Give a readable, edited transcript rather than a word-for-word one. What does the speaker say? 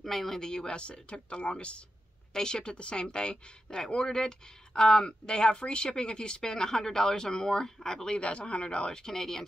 Mainly the U.S. It took the longest. They shipped it the same day that I ordered it. They have free shipping if you spend $100 or more. I believe that's $100 Canadian.